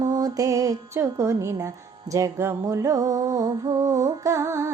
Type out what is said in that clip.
తెచ్చుకొనిన జగములో భూకా.